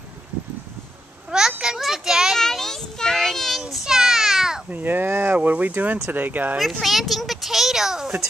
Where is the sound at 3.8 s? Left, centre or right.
Centre.